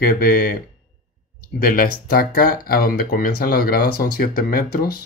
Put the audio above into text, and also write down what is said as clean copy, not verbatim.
Que de la estaca a donde comienzan las gradas son 7 metros.